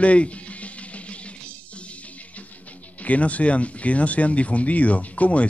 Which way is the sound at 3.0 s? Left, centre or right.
Left.